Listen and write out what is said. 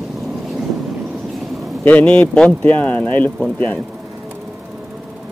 Okay, ni Pontian, I love Pontian.